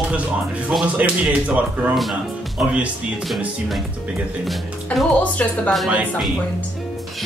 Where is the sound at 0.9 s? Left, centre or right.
Centre.